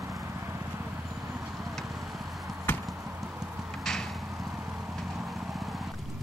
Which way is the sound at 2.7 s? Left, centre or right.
Left.